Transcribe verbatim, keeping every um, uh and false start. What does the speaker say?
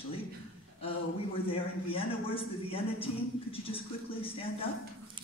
Uh, we were there in Vienna. Where's the Vienna team? Could you just quickly stand up?